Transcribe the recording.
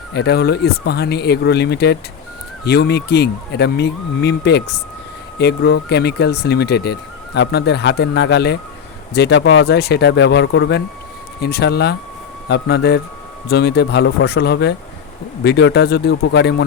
এটা হলো Ispahani agro limited. হিউমি king, এটা মিমপেক্স এগ্রো কেমিক্যালস লিমিটেডের। আপনাদের হাতের নাগালে যেটা পাওয়া যায় সেটা ব্যবহার করবেন, ইনশাল্লাহ আপনাদের জমিতে ভালো ফসল হবে। ভিডিওটা যদি উপকারী মনে